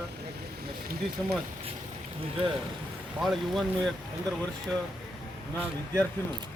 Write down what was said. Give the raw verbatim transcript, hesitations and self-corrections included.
અને સિંધી સમાજનું જે બાળ યુવાનનું એક પંદર વર્ષના વિદ્યાર્થીનું.